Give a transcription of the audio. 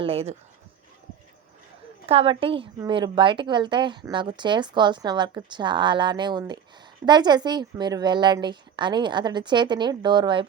లేదు. కాబట్టి మీరు బయటికి వెళ్తే నాకు చేసుకోవాల్సిన వర్క్ చాలానే ఉంది. దయచేసి మీరు వెళ్ళండి అని అతడి చేతిని డోర్ వైపు.